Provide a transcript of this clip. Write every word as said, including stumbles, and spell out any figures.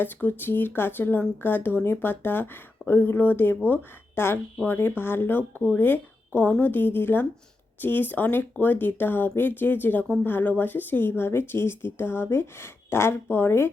কুচি, কাঁচা লঙ্কা, ধনে পাতা ওইগুলো দেবো। তারপরে ভালো করে কর্নও দিয়ে দিলাম। চিজ অনেক করে দিতে হবে, যে যেরকম ভালোবাসে সেইভাবে চিজ দিতে হবে। তারপরে।